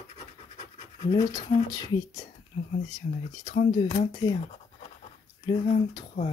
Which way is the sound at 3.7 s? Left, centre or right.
Centre.